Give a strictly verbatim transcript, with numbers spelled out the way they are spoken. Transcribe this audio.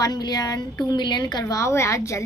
One million two million करवाओ यार जल्दी।